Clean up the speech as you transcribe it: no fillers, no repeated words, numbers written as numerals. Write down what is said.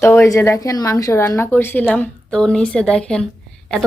তো ওই যে দেখেন মাংস রান্না করছিলাম, তো নিচে দেখেন এত।